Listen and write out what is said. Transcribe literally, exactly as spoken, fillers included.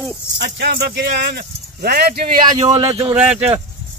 अच्छा बकरियां हैं, रेट भी आज होले तू रेट।